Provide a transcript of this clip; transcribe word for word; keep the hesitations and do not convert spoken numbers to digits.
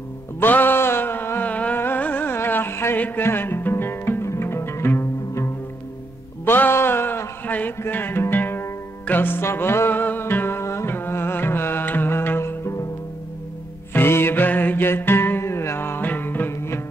ضاحكا ضاحكا كالصباح في بهجة العيد.